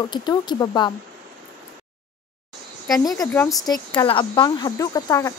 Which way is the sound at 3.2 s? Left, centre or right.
Centre.